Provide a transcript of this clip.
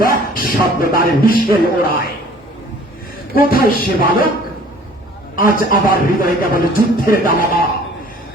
স্বপ্ন তার মিশেল ওড়ায়। কোথায় সে বালক? আজ আবার হৃদয়ে কেবল যুদ্ধের দামামা।